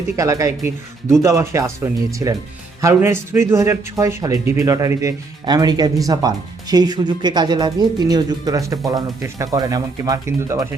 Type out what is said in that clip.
এলাকায় একটি দূতাবাসে আশ্রয় নিয়েছিলেন। হারুনের স্ত্রী 2006 সালে ডিভি লটারিতে আমেরিকায় ভিসা পান। সেই সুযোগকে কাজে লাগিয়ে তিনিও যুক্তরাষ্ট্রে পলানোর চেষ্টা করেন। এমনকি মার্কিন দূতাবাসের